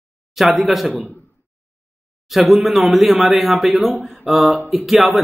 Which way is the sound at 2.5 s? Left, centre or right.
Centre.